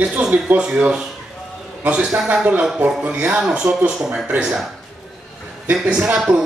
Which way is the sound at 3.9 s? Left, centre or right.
Centre.